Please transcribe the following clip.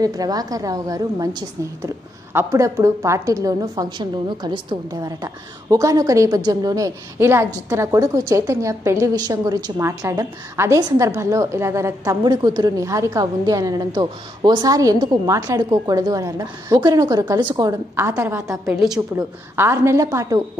ప్రభాకర్ రావు గారు మంచి స్నేహితులు. అప్పుడప్పుడు పార్టీల్లోనూ ఫంక్షన్లోనూ కలుస్తూ ఉండేవారట. ఒకానొక నేపథ్యంలోనే ఇలా తన కొడుకు చైతన్య పెళ్లి విషయం గురించి మాట్లాడడం, అదే సందర్భంలో ఇలా తన తమ్ముడి కూతురు నిహారిక ఉంది అని అనడంతో ఓసారి ఎందుకు మాట్లాడుకోకూడదు అని అనడం, ఒకరినొకరు కలుసుకోవడం, ఆ తర్వాత పెళ్లి చూపులు, 6 నెలల పాటు.